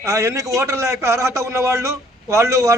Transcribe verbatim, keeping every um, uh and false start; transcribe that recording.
ఆ ఎన్నిక ఓటర్ల యొక్క అర్హత ఉన్న వాళ్ళు వాళ్ళు.